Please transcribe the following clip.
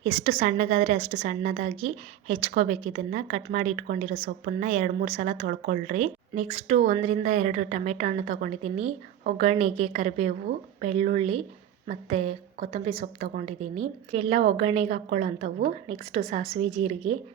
ಎಷ್ಟು ಸಣ್ಣಗಾದರೆ ಅಷ್ಟು ಸಣ್ಣದಾಗಿ ಹೆಚ್ಕೋಬೇಕು. ಇದನ್ನು ಕಟ್ ಮಾಡಿ ಇಟ್ಕೊಂಡಿರೋ ಸೊಪ್ಪನ್ನು 2-3 ಸಲ ತೊಳ್ಕೊಳ್ರಿ. ನೆಕ್ಸ್ಟು 1ರಿಂದ 2 ಟೊಮೆಟೊ ಹಣ್ಣು ತೊಗೊಂಡಿದ್ದೀನಿ. ಒಗ್ಗರಣೆಗೆ ಕರಿಬೇವು, ಬೆಳ್ಳುಳ್ಳಿ ಮತ್ತು ಕೊತ್ತಂಬರಿ ಸೊಪ್ಪು ತೊಗೊಂಡಿದ್ದೀನಿ. ಎಲ್ಲ ಒಗ್ಗರಣೆಗೆ ಹಾಕ್ಕೊಳ್ಳೋಂಥವು. ನೆಕ್ಸ್ಟು ಸಾಸಿವೆ, ಜೀರಿಗೆ.